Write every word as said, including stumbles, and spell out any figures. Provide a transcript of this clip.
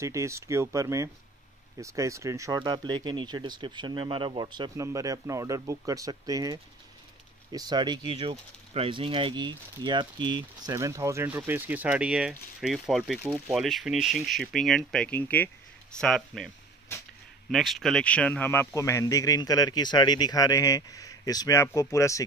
Test के ऊपर में। इसका स्क्रीनशॉट आप लेके नीचे डिस्क्रिप्शन में हमारा व्हाट्सएप नंबर है, अपना ऑर्डर बुक कर सकते हैं। इस साड़ी की जो प्राइसिंग आएगी ये आपकी seven thousand rupees की साड़ी है, free fall picot, polish finishing, shipping and packing के साथ में। नेक्स्ट कलेक्शन हम आपको मेहंदी ग्रीन कलर की साड़ी दिखा रहे हैं। इसमें आपको पूरा।